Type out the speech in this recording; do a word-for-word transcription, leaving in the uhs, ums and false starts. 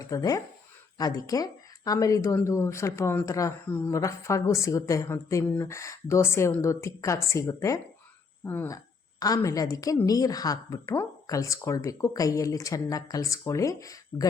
ಬರ್ತದೆ ಅದಕ್ಕೆ. ಆಮೇಲೆ ಇದೊಂದು ಸ್ವಲ್ಪ ಒಂಥರ ರಫಾಗೂ ಸಿಗುತ್ತೆ, ಒಂದು ತಿನ್ ದೋಸೆ ಒಂದು ತಿಕ್ಕಾಗಿ ಸಿಗುತ್ತೆ. ಆಮೇಲೆ ಅದಕ್ಕೆ ನೀರು ಹಾಕಿಬಿಟ್ಟು ಕಲಿಸ್ಕೊಳ್ಬೇಕು. ಕೈಯಲ್ಲಿ ಚೆನ್ನಾಗಿ ಕಲಿಸ್ಕೊಳ್ಳಿ.